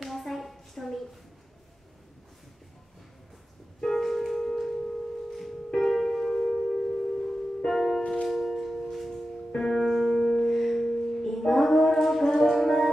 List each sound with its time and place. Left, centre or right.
0.0 s a sound: centre
3.8 s music: centre
6.7 s music: centre
9.5 s music: centre
9.8 s music: centre